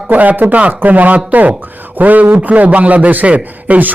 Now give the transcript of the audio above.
এতটা আক্রমণাত্মক হয়ে উঠল বাংলাদেশের এই?